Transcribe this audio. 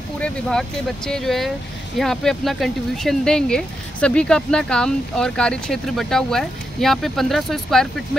पूरे विभाग के बच्चे जो है यहाँ पे अपना कंट्रीब्यूशन देंगे। सभी का अपना काम और कार्य क्षेत्र बटा हुआ है। यहाँ पे 1500 स्क्वायर फीट में।